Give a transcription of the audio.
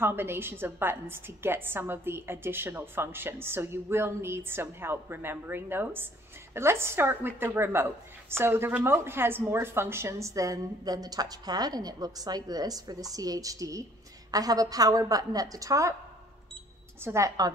Combinations of buttons to get some of the additional functions. So you will need some help remembering those. But let's start with the remote. So the remote has more functions than the touchpad, and it looks like this for the CHD. I have a power button at the top, so that